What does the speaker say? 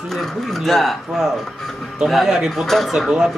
Если бы не упал, то моя репутация была бы.